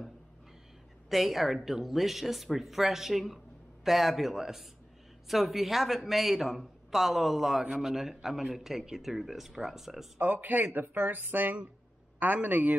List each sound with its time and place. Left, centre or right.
1.0 s speech: centre
10.2 s speech: right